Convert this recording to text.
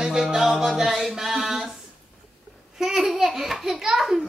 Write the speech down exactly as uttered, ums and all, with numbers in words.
めでとうございます。